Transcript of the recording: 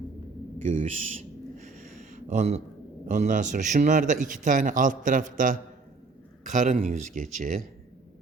Göğüs. Ondan sonra şunlar da iki tane alt tarafta karın yüzgeci.